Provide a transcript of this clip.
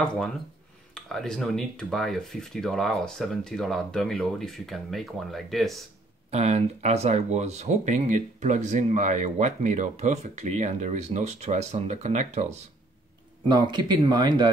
Have one. There's no need to buy a $50 or $70 dummy load if you can make one like this. And as I was hoping, it plugs in my wattmeter perfectly and there is no stress on the connectors. Now keep in mind that